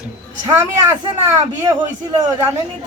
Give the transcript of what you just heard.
স্বামী আছে না, বিয়ে হয়েছিল জানেনই।